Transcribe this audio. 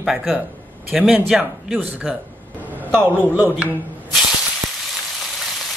100克，甜面酱60克，倒入肉丁。